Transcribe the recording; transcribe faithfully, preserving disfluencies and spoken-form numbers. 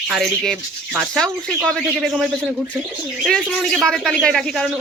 আর এদিকে বাদশাও সে কবে থেকে বেগমের পেছনে ঘুরছে। রিলস মামুনিকে বাদের তালিকায় রাখি, কারণ।